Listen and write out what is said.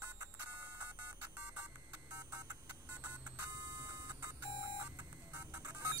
(no speech)